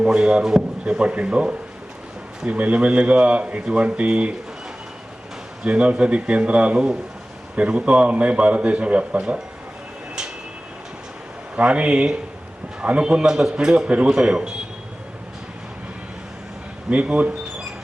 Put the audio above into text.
మోడీ గారు చేపట్టిండో, ఈ మెల్లిమెల్లిగా ఇటువంటి జనౌషధి కేంద్రాలు పెరుగుతూ ఉన్నాయి భారతదేశ వ్యాప్తంగా. కానీ అనుకున్నంత స్పీడ్గా పెరుగుతలేవు. మీకు.